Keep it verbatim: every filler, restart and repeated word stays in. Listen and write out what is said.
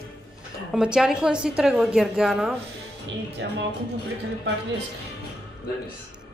Ама тя никога не си тръгва, Гергана. И тя малко публика ли пак не иска. Денис.